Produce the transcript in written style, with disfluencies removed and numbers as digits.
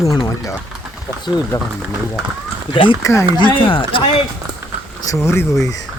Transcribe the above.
ആണോ? അല്ല. കഴുത. Sorry guys.